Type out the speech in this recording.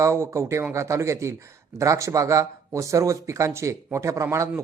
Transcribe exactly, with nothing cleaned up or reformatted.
व कवठेमहांकाळ तालुक्यातील द्राक्ष बागा व सर्वच पिकांचे मोठ्या प्रमाणात.